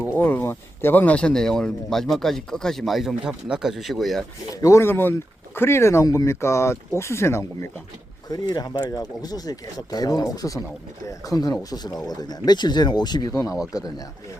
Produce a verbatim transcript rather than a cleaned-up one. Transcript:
오늘 뭐 대박 나셨네요. 오늘 마지막까지 끝까지 많이 좀 잡, 낚아주시고요. 요거는 그러면 크릴에 나온 겁니까? 옥수수에 나온 겁니까? 크릴을 한 마리 잡고 옥수수에 계속 대부분 옥수수 나옵니다. 예. 큰 거는 옥수수 나오거든요. 며칠 전에 오십이 도 나왔거든요. 예.